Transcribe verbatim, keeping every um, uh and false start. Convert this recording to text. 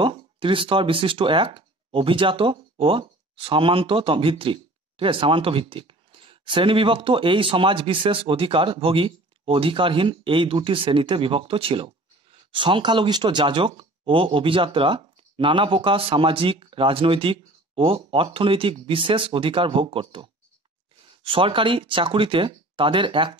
ত্রিস্তর বিশিষ্ট এক অভিজাত ও সামন্ত ভিত্তিক, ঠিক আছে, সামন্ত ভিত্তিক শ্রেণীবিভক্ত এই সমাজ বিশেষ অধিকার ভোগী ও অধিকারহীন এই দুটি শ্রেণীতে বিভক্ত ছিল। সংখ্যালঘিষ্ঠ যাজক ও অভিজাতরা নানা প্রকার সামাজিক, রাজনৈতিক ও অর্থনৈতিক বিশেষ অধিকার ভোগ করত। সরকারি চাকুরিতে তাদের এক।